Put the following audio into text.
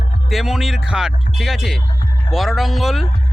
তেমনির ঘাট, ঠিক আছে, বড়ডোঙ্গল।